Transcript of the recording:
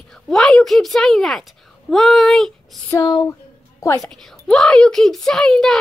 Why you keep saying that? Why so quiet? Why you keep saying that?